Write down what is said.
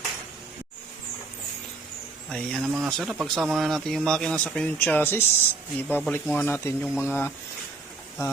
Ayan na mga sir, pagsama na natin yung makina sa kanyang chassis. Ibabalik muna natin yung mga